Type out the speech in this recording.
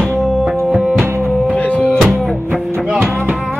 这行。